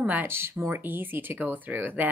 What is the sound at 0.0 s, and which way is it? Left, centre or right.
Speech, right.